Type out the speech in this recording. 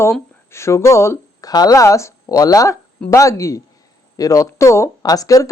সুগল খালাস ওয়ালা বাগি। এর অর্থ আজকের।